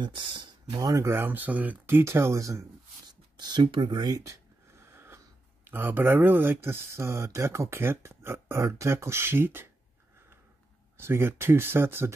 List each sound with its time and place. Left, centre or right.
0.0 s speech: right
0.7 s speech: right
1.0 s speech: right
3.1 s speech: right
4.3 s wheeze: right
5.7 s speech: right
11.0 s speech: right